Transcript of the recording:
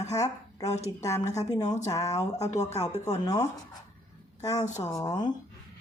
นะครับรอติดตามนะคะพี่น้องจ๋าเอาตัวเก่าไปก่อนเนาะ92